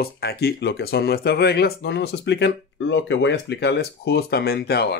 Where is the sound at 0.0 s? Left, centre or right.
Left.